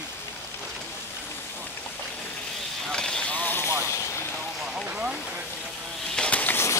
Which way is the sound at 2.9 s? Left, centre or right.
Centre.